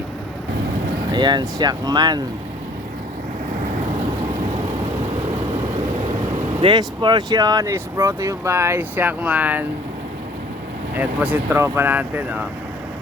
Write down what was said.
Ayan, Shacman. This portion is brought to you by Shacman. Ayan po si tropa natin, oh.